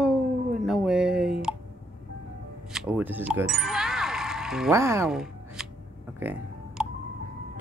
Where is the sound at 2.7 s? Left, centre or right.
Centre.